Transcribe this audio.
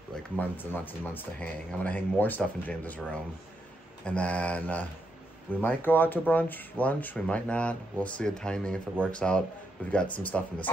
Like months and months and months to hang. I'm gonna hang more stuff in James's room. And then we might go out to brunch, lunch, we might not. We'll see a timing if it works out. We've got some stuff in the